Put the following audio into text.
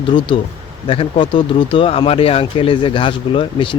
দ্রুত, দেখেন কত দ্রুত আমার এই আঙ্কেল এই যে ঘাসগুলো মেশিন।